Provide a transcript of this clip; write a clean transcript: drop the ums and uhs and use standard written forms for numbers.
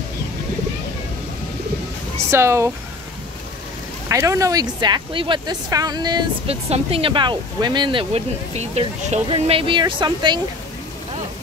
So I don't know exactly what this fountain is, but something about women that wouldn't feed their children maybe or something.